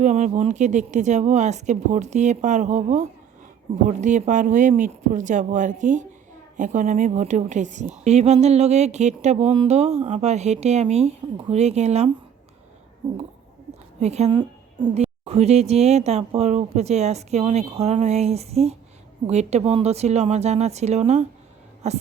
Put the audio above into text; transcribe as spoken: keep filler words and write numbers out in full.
আমার বোনকে দেখতে যাব। আজকে ভোট দিয়ে পার হব, ভোট দিয়ে পার হয়ে মিটপুর যাব আর কি। এখন আমি ভোটে উঠেছি। রিবান্দের লগে গেটটা বন্ধ, আবার হেঁটে আমি ঘুরে গেলাম ওইখান দিয়ে ঘুরে যেয়ে তারপর উপরে যেয়ে আজকে অনেক হরান হয়ে গেছি। গেটটা বন্ধ ছিল, আমার জানা ছিল না।